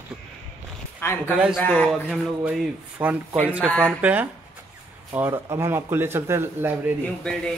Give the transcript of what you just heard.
Okay guys, तो अभी हम लोग वही फ्रंट कॉलेज के फ्रंट पे हैं और अब हम आपको ले चलते हैं लाइब्रेरी।